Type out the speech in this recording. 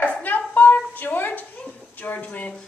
Now bark, George. George went.